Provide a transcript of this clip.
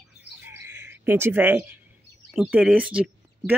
Quem tiver interesse de